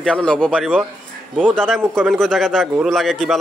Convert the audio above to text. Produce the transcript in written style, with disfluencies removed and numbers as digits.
তেতিয়াহ'লে ল'ব পাৰিব। বহুত দাদাই মোক কমেণ্ট কৰি থাকে, দাদা গৰু লাগে কিবা।